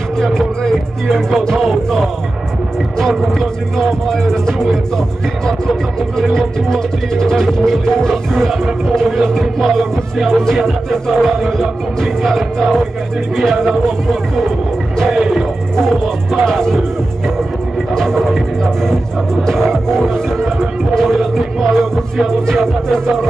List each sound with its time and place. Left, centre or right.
0.2 s speech: centre
3.0 s speech: centre
15.0 s music: centre
15.8 s speech: centre
17.9 s speech: centre